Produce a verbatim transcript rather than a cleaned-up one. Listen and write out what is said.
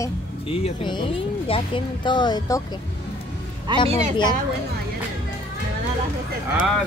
Sí, ya tiene todo. Sí, ya tienen todo de toque. Ay, mira, estaba bueno ayer. Me van a dar la receta. Ah,